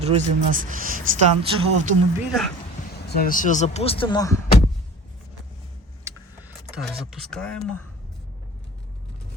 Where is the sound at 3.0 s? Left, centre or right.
Left; by 4.4 s centre.